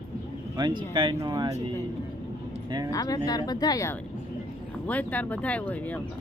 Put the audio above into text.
વંશિકાઈ નો આવી. હે? આવે તાર બધાય આવે, હોય તાર બધાય હોય વ્યવહાર.